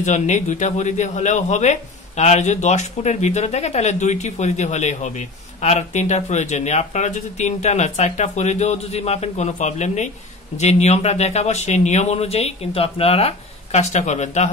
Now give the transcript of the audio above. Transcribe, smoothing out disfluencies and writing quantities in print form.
নেই, দুইটা পরিধি হলেও হবে। আর যদি 10 ফুটের ভিতরে থাকে তাহলে দুইটি পরিধি হলেই হবে, আর তিনটার প্রয়োজন নেই। আপনারা যদি তিনটা না চারটা পরিধিও যদি মাপেন কোনো প্রবলেম নেই। যে নিয়মটা দেখাবো সেই নিয়ম অনুযায়ী কিন্তু আপনারা কাজটা করবেন।